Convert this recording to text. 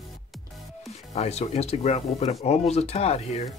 All right, so Instagram opened up almost a tied here.